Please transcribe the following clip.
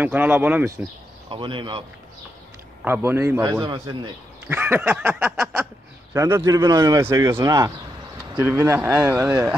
Benim kanala abone misin? Aboneyim abi. Her Aboneyim, abone. zaman seninleyim. Sen de tribün oynamayı seviyorsun ha. Tribüne. He.